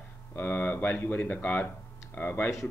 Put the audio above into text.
While you were in the car. Why should